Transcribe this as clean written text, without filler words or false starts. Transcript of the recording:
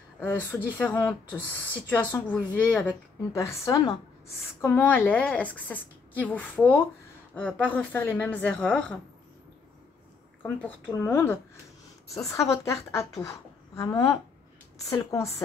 Sous différentes situations que vous vivez avec une personne, comment elle est, est-ce que c'est ce qu'il vous faut, pas refaire les mêmes erreurs, comme pour tout le monde. Ce sera votre carte à tout. Vraiment, c'est le conseil.